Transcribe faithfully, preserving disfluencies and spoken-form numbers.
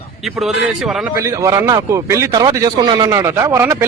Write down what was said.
ఇప్పుడు వదిలేసి వరన్న పెళ్లి వరన్నకు పెళ్లి తర్వాత చేసుకున్నాను అన్నాడట. వరన్న పెళ్లి.